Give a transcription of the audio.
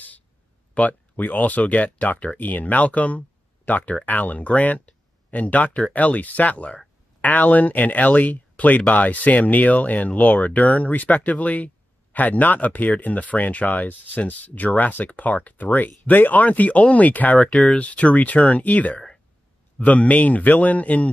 But we also get Dr. Ian Malcolm, Dr. Alan Grant, and Dr. Ellie Sattler. Alan and Ellie, played by Sam Neill and Laura Dern, respectively, had not appeared in the franchise since Jurassic Park 3. They aren't the only characters to return either. The main villain in